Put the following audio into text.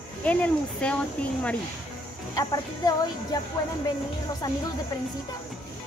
En el Museo Tingumarí. A partir de hoy ya pueden venir los amigos de Prensita.